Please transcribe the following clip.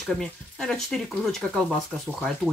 Наверное, 4 кружочка колбаска сухая.